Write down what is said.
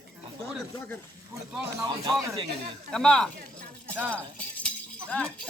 Joker. குடு, தோக்க, நான் ஒரு ஜோக்கர். அம்மா.